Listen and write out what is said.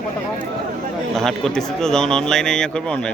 হাট করতেছি তো, যখন অনলাইনে ইয়ে করবো অনলাইন।